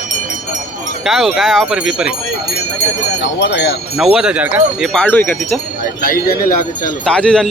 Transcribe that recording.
काय हो, काय ऑफर बिफर आहे? 90,000. 90,000 का? हे पारडू आहे का तिचं? काही जण लागे चालू. ताजे.